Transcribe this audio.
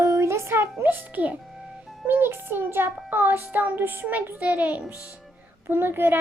Öyle sertmiş ki minik sincap ağaçtan düşmek üzereymiş. Bunu gören